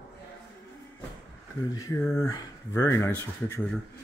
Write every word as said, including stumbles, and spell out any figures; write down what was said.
Good here. Very nice refrigerator.